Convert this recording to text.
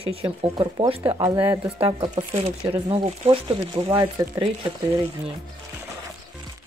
Ніж Укрпошти, але доставка посилок через Нову пошту відбувається 3-4 дні.